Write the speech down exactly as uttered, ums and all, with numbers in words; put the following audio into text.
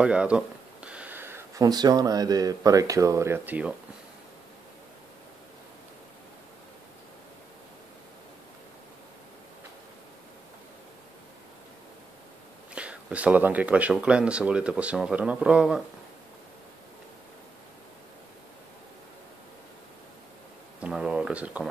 Pagato, funziona ed è parecchio reattivo. Ho installato anche Clash of Clans, se volete possiamo fare una prova. Non avevo preso il comando.